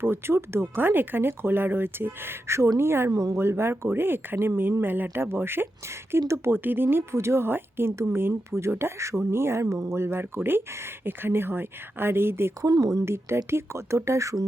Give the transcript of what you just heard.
প্রচুর দোকান এখানে খোলা রয়েছে। শনি আর মঙ্গলবার করে এখানে মেন মেলাটা বসে, কিন্তু প্রতিদিনই পুজো হয়, কিন্তু মেন পুজোটা শনি আর মঙ্গলবার করেই এখানে হয়। আর এই দেখুন মন্দিরটা ঠিক কতটা সুন্দর।